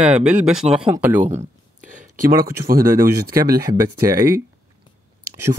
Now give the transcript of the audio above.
كامل باش نروحو نقلوهم. كيما راكم تشوفوا هنا أنا وجدت كامل الحبات تاعي. شوفوا.